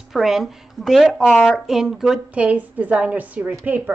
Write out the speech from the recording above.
Print. They are in Good Taste Designer Series paper.